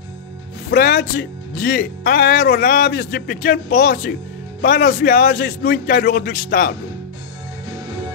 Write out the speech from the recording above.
Frete de aeronaves de pequeno porte para as viagens no interior do estado.